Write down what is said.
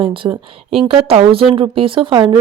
ఇంకా 1000 రూపీస్, 500.